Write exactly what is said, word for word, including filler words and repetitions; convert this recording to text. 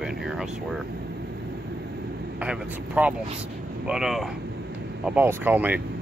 In here, I swear. I'm having some problems, but uh, my boss called me.